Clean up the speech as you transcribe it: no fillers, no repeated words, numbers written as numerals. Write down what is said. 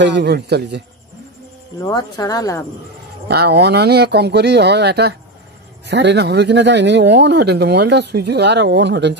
চালিছে। লস ছাড়া লাভ নেই। আর অন হয়নি, কম করি হয় এটা সারি না হবে কিনা জানি, অন হটেন তো মোবাইলটা সুইচ আর অন হটেন।